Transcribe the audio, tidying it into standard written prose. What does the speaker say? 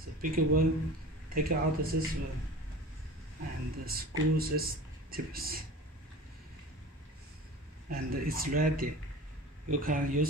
The big one, take out this one and screw this tips, and it's ready. You can use.